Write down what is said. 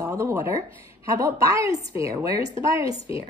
All the water. How about biosphere? Where's the biosphere?